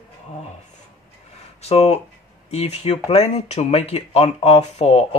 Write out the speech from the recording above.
Off. So if you planning to make it on off for